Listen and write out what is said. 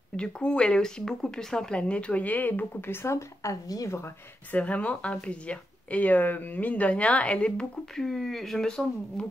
Du coup, elle est aussi beaucoup plus simple à nettoyer et beaucoup plus simple à vivre. C'est vraiment un plaisir. Et mine de rien, elle est beaucoup plus... Je me sens beaucoup